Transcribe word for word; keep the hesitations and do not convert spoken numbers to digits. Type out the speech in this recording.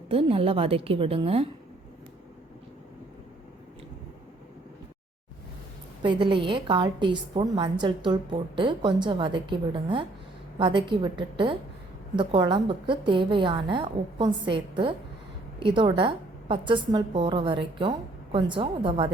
நல்லா வதக்கி விடுங்க. இப்போ இதுலேயே கால் டீஸ்பூன் மஞ்சள் தூள் போட்டு கொஞ்சம் வதக்கி விடுங்க. வதக்கி விட்டுட்டு இந்த குழம்புக்கு தேவையான உப்பும் சேர்த்து இதோட பச்சை ஸ்மெல் போகிற வரைக்கும் கொஞ்சம் இதை வதக்கி.